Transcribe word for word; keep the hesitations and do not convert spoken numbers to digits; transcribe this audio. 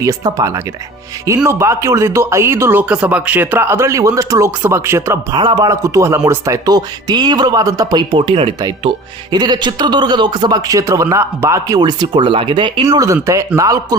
ಎಸ್ನ ಪಾಲಾಗಿದೆ. ಇನ್ನು ಬಾಕಿ ಉಳಿದಿದ್ದು ಐದು ಲೋಕಸಭಾ ಕ್ಷೇತ್ರ. ಅದರಲ್ಲಿ ಒಂದಷ್ಟು ಲೋಕಸಭಾ ಕ್ಷೇತ್ರ ಬಹಳ ಬಹಳ ಕುತೂಹಲ ಮೂಡಿಸ್ತಾ ಇತ್ತು, ತೀವ್ರವಾದಂಥ ಪೈಪೋಟಿ ನಡೀತಾ ಇತ್ತು. ಇದೀಗ ಚಿತ್ರದುರ್ಗ ಲೋಕಸಭಾ ಕ್ಷೇತ್ರವನ್ನ ಬಾಕಿ ಉಳಿಸಿಕೊಳ್ಳಲಾಗಿದೆ. ಇನ್ನುಳಿದಂತೆ ನಾಲ್ಕು.